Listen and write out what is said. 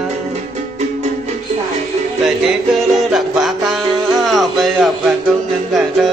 Pay chế cơ lơ đặng phá cao, pay học vàng công nhân vàng